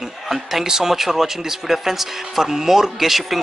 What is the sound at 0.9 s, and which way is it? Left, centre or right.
Speech, centre.